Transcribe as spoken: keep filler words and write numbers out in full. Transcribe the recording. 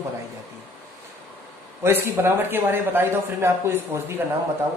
बनाई जाती है। और इसकी बनावट के बारे में बता देता हूँ, फिर मैं आपको इस औषधि का नाम बताऊंगा।